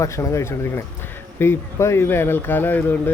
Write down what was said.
ഭക്ഷണം കഴിച്ചുകൊണ്ടിരിക്കണേ. അപ്പോൾ ഇപ്പോൾ ഈ വേനൽക്കാലം ആയതുകൊണ്ട്.